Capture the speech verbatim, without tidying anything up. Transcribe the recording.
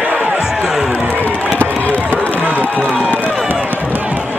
Let's go. Return to the forty-yard line.